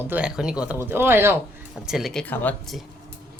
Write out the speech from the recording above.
তো এখনই কথা বলতে, ও নাও, আর ছেলেকে খাওয়াচ্ছি।